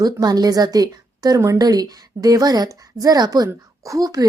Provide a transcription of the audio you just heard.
मानले जाते. तर मंडळी, देवाऱ्यात जर आपण खूप वेळ